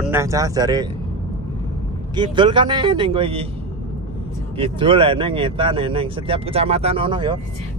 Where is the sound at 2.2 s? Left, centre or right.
Centre.